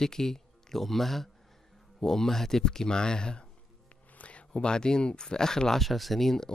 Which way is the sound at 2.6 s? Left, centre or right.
Left.